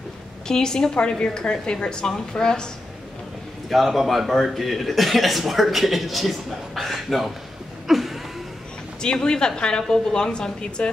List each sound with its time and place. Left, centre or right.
0.5 s a woman's voice: centre
3.6 s a man's voice: centre
7.9 s a sound: centre
9.0 s a woman's voice: left